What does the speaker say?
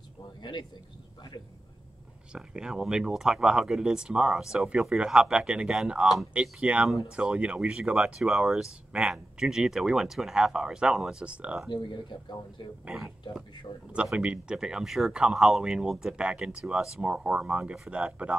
Spoiling anything because it's better than good. Exactly. Yeah. Well, maybe we'll talk about how good it is tomorrow. So feel free to hop back in again, 8 p.m. till, you know, we usually go about 2 hours. Man, Junji Ito, we went 2.5 hours. That one was just... Yeah, we could have kept going, too. Man. We definitely shortened. We'll definitely be dipping. I'm sure come Halloween, we'll dip back into some more horror manga for that. But